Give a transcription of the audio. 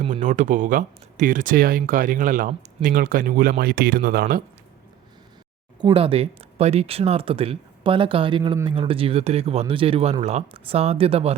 മുന്നോട്ട് പോവുക. തീർച്ചയായും കാര്യങ്ങളെല്ലാം നിങ്ങൾക്ക് അനുകൂലമായി തീരുന്നതാണ്. കൂടാതെ പരീക്ഷണാർത്ഥത്തിൽ പല കാര്യങ്ങളും നിങ്ങളുടെ ജീവിതത്തിലേക്ക് വന്നു ചേരുവാനുള്ള സാധ്യത.